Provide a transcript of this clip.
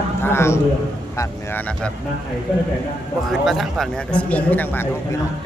ทางภาคเหนือนะครับ นางไอก็ได้แก่นาง บ่คิดว่าทางภาคเหนือก็สิมีคือทางบ้านเฮาพี่น้อง